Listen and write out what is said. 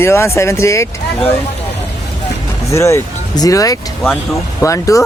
01738 08 08 08 12 12।